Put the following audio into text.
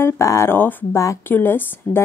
Pair of baculus.